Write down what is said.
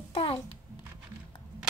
Tal.